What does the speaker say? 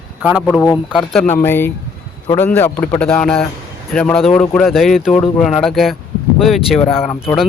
காணப்படுவோம். கர்த்தர் நம்மை தொடர்ந்து அப்படிப்பட்டதான திடமனதோடு கூட தைரியத்தோடு கூட நடக்க உதவி செய்வாராக. நாம் தொடர்ந்து.